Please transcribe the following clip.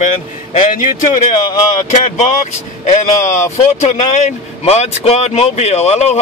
Man. And you too there, Catbox and 429 Mod Squad Mobile. Aloha.